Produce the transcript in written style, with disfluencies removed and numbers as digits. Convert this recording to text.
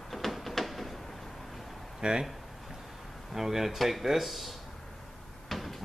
Okay, now we're going to take this.